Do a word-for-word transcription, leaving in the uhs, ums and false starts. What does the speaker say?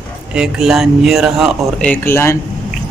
एक लाइन ये रहा और एक लाइन।